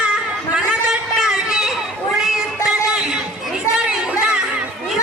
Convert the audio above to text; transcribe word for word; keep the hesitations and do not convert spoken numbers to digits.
ಮನದಟ್ಟಾಗಿ ಉಳಿಯುತ್ತದೆ. ಇದರಿಂದ.